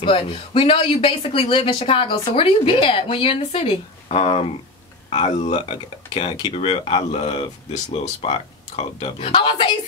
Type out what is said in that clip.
But we know you basically live in Chicago. So where do you be at when you're in the city? I love. Can I keep it real? I love this little spot called Dublin. I want to say.